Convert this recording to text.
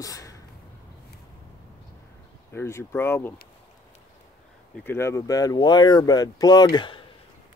There's your problem. You could have a bad wire, bad plug.